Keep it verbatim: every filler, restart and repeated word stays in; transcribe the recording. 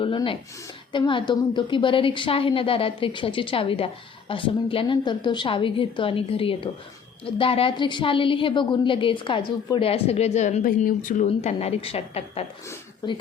नाही. तेव्हा तो म्हणतो की बरं, रिक्षा आहे ना दारात, रिक्षाची चावी द्या. असं म्हटल्यानंतर तो चावी घेतो आणि घरी येतो. दारात रिक्षा आलेली हे बघून लगेच काजू पुड्या सगळेजण बहिणी उचलून त्यांना रिक्षात टाकतात.